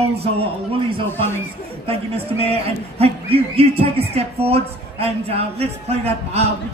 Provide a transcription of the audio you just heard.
Or Woolies or Bunnings. Thank you, Mr. Mayor. And hey, you take a step forwards and let's play that.